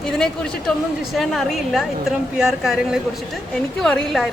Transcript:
ഇതിനെക്കുറിച്ചിട്ടൊന്നും ജിഷേട്ടന് അറിയില്ല. ഇത്തരം PR കാര്യങ്ങളെ കുറിച്ചിട്ട് എനിക്കും അറിയില്ലായിരുന്നു.